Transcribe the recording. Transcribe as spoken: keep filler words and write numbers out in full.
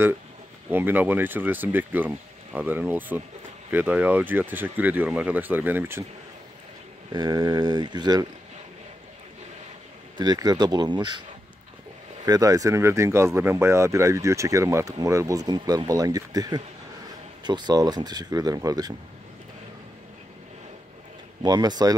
on bin abone için resim bekliyorum. Haberin olsun. Fedai Avcı'ya teşekkür ediyorum arkadaşlar. Benim için ee, güzel dileklerde bulunmuş. Fedai, senin verdiğin gazla ben bayağı bir ay video çekerim artık. Moral bozgunluklarım falan gitti. Çok sağ olasın. Teşekkür ederim kardeşim. Muhammed Saylan.